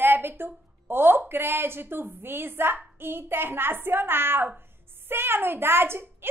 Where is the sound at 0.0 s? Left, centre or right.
Right.